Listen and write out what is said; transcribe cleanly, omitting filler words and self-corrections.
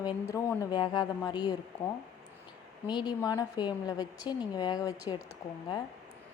வெந்துடும், ஒன்று வேகாத மாதிரியும் இருக்கும். மீடியமான ஃப்ளேமில் வச்சு நீங்கள் வேக வச்சு எடுத்துக்கோங்க.